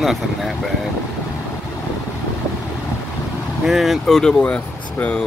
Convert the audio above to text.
Nothing that bad. And OFF spells.